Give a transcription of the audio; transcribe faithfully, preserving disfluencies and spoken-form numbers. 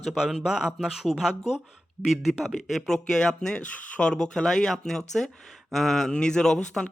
পাবেন বা আপনার সৌভাগ্য বৃদ্ধি পাবে। এই প্রক্রিয়ায় আপনি সর্বখেলাই আপনি হচ্ছে নিজের অবস্থান।